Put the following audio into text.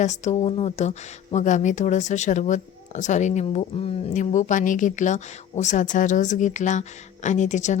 जास्त ऊन होतं. मग आम्ही थोडंसं सरबत, सॉरी, निंबू पाणी घेतलं, उसाचा रस घेतला आणि त्याच्या.